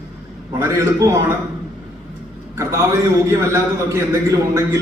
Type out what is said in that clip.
വളരെ എളുപ്പമാണ്. കർത്താവിന് യോഗ്യമല്ലാത്തതൊക്കെ എന്തെങ്കിലും ഉണ്ടെങ്കിൽ.